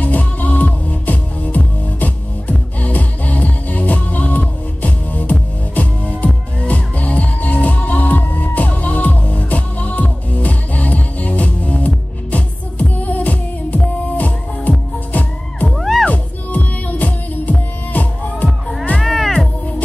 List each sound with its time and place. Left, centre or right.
0.0 s music: left
15.7 s music: centre
16.1 s music: left
18.9 s music: centre